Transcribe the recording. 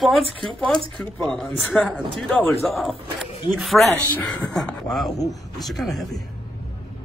Coupons, coupons, coupons. $2 off. Eat fresh. Wow, ooh, these are kind of heavy.